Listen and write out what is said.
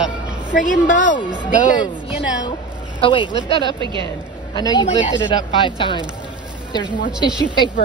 Friggin' bows. Because, you know. Oh, wait, lift that up again. I know you've lifted it up 5 times. There's more tissue paper.